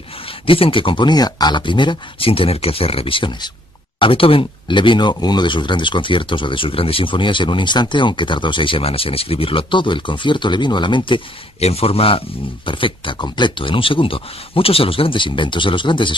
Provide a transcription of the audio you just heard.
Dicen que componía a la primera sin tener que hacer revisiones. A Beethoven le vino uno de sus grandes conciertos o de sus grandes sinfonías en un instante, aunque tardó 6 semanas en escribirlo. Todo el concierto le vino a la mente en forma perfecta, completo, en un segundo. Muchos de los grandes inventos, de los grandes